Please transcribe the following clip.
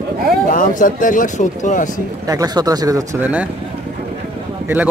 দাম চাচ্ছে 1,70,000-80। 1,70,000 করে যাচ্ছে, তাই না? এগুলা।